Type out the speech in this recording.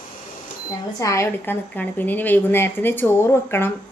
ഞങ്ങൾ ചായ കുടിക്കാൻ നിൽക്കുകയാണ്. പിന്നെ ഇനി വൈകുന്നേരത്തിന് ചോറ് വെക്കണം.